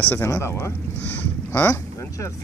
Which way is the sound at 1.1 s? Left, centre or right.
Left.